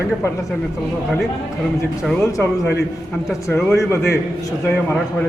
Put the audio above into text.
जरांगे पाटलाच्या नेतृत्वाखाली खरं म्हणजे एक चळवळ चालू झाली आणि त्या चळवळीमध्ये सुद्धा या मराठवाड्यात.